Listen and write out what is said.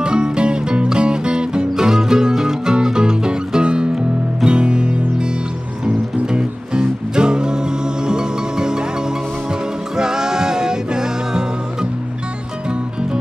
Don't cry now.